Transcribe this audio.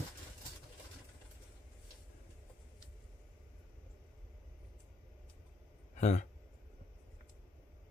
Huh.